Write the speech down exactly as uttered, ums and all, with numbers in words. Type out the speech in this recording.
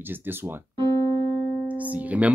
Which is this one. C. Remember.